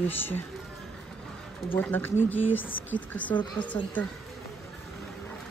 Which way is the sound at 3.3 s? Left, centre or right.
Centre.